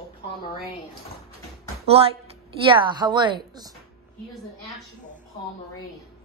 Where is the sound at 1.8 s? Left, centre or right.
Centre.